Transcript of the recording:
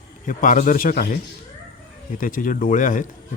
हे पारदर्शक आहे. हे त्याचे जे डोळे आहेत हे.